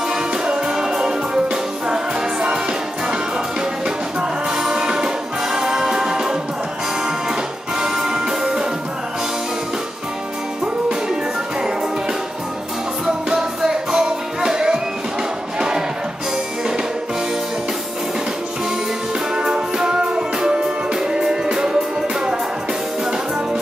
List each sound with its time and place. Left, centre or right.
0.3 s music: centre
3.8 s music: centre
7.8 s music: centre
13.0 s music: centre
19.3 s music: centre